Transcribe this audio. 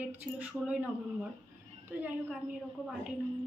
Date ছিল 16ই November. তো যাই হোক, আমি এরকম 8ই নভেম্বর।